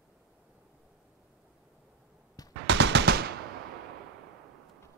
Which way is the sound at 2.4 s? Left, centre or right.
Left.